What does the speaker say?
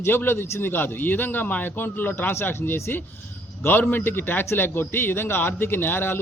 జేబులో ఇచ్చింది కాదు. ఈ విధంగా మా అకౌంట్లో ట్రాన్సాక్షన్ చేసి గవర్నమెంట్కి ట్యాక్స్ లేకొట్టి ఈ విధంగా ఆర్థిక నేరాలు.